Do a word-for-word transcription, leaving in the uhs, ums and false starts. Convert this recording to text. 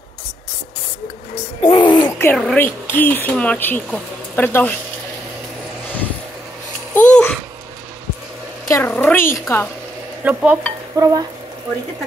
Uh, qué riquísima, chicos. Perdón. Uh, qué rica. ¿Lo puedo probar? Ahorita está.